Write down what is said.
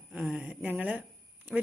ഞങ്ങൾ.